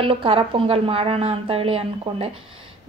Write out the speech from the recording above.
ಖಾರ ಪೊಂಗಲ್ ಮಾಡೋಣ ಅಂತ ಹೇಳಿ ಅಂದ್ಕೊಂಡೆ.